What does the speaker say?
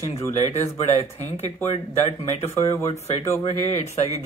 Roulette is, but I think that metaphor would fit over here. It's like a